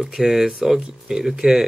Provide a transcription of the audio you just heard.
이렇게.